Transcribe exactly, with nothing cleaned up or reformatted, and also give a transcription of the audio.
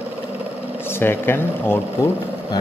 Second output.